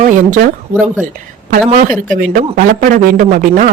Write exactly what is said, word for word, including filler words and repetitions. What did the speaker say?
என்ற உறவுகள் பலமாக இருக்க வேண்டும், பலப்பட வேண்டும் அப்படின்னா.